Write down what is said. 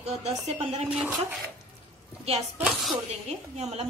10 से 15 मिनट तक गैस पर छोड़ देंगे। ये हमारा।